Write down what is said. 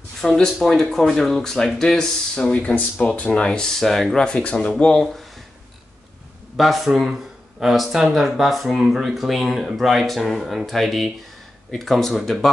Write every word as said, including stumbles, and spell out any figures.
From this point the corridor looks like this, so we can spot nice uh, graphics on the wall. Bathroom, uh, standard bathroom, very clean, bright and, and tidy. It comes with the